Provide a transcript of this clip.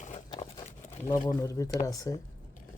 লবণ ওর ভিতরে আছে।